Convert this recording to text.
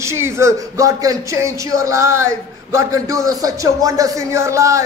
Jesus, God can change your life. God can do such a wonders in your life.